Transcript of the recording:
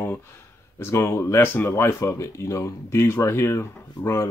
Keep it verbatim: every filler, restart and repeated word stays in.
It's gonna lessen the life of it. You know, these right here run.